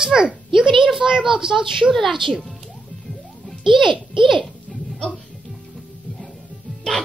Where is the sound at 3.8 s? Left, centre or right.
Centre.